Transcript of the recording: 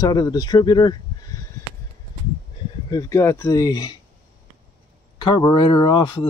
Side of the distributor, we've got the carburetor off of the